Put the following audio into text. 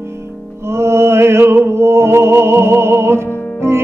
I'll walk.